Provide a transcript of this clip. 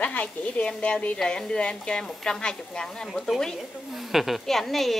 Hai chỉ đi em đeo đi rồi anh đưa em cho em 120 ngàn em bỏ túi. Cái ảnh này.